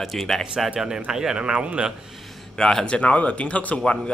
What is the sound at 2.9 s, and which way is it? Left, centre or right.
Speech, left.